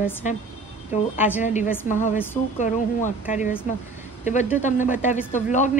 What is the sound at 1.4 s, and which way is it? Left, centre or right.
A woman's voice, left.